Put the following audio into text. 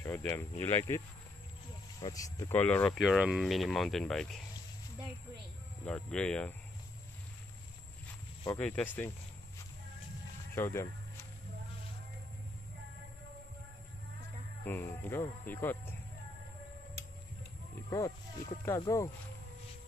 Show them. You like it? Yes. What's the color of your mini mountain bike? Dark gray. Dark gray, huh? Okay, testing. Show them. Go, ikot. Ikot, ikot ka, go.